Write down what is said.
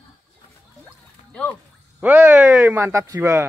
Yo. Woi, mantap jiwa.